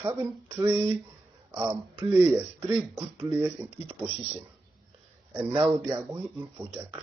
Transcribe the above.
Having three players, three good players in each position, and now they are going in for Jack.